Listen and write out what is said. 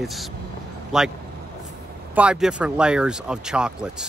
It's like 5 different layers of chocolates.